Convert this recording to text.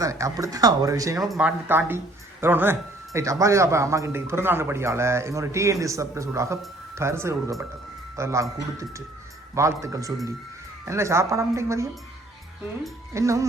அப்படித்தான் ஒரு விஷயங்களும் மாட்டி தாண்டி வரணும். ரைட். அப்பாவுக்கு அப்போ அம்மாக்கு இன்றைக்கு பிறந்தநாள் படியால் எங்களோட டிஎன்டி சர்ப்ரைஸ் ஊடாக பரிசு கொடுக்கப்பட்டது. அதெல்லாம் கொடுத்துட்டு வாழ்த்துக்கள் சொல்லி நல்ல சாப்பாடு இன்றைக்கு மதியம் என்ன?